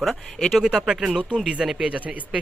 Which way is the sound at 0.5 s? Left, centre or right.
Centre.